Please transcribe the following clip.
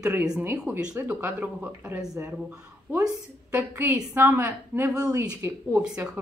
Три з них увійшли до кадрового резерву. Ось такий саме невеличкий обсяг.